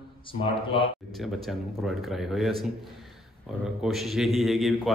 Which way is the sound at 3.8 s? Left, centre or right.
Centre.